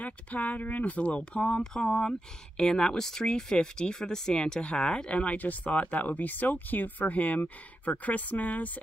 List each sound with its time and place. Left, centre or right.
0.0 s speech: left
1.4 s speech: centre; by 8.6 s left